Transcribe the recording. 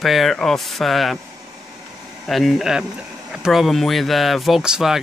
Pair of a problem with Volkswagen.